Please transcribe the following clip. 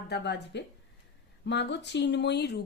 বাজবে। মাগো চিন্ময়ী।